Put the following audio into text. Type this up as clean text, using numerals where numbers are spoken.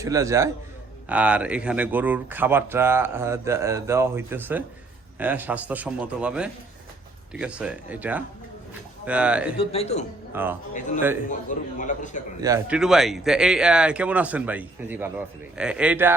চলে যায়। আর এখানে গরুর খাবারটা দেওয়া হইতেছে, হ্যাঁ, স্বাস্থ্যসম্মতভাবে, ঠিক আছে। এটা বিদ্যুৎ নাই তো, এই জন্য গরুর ময়লা পরিষ্কার করেন। টিটু ভাই, তা এই কেমন আছেন ভাই? জি, ভালো আছে ভাই। এইটা।